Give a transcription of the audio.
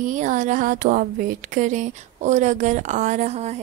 नहीं आ रहा तो आप वेट करें, और अगर आ रहा है।